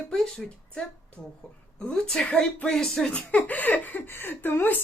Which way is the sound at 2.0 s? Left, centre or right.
Centre.